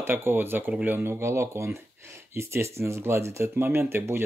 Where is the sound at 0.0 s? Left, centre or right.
Right.